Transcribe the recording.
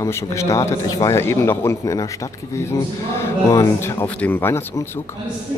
Haben wir schon gestartet. Ich war ja eben noch unten in der Stadt gewesen und auf dem Weihnachtsumzug.